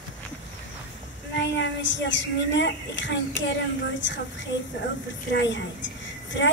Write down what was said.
Mijn naam is Jasmine. Ik ga een kernboodschap geven over vrijheid.